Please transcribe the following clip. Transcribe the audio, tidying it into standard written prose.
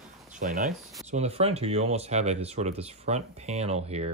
It's really nice. So in the front here, you almost have like this sort of this front panel here.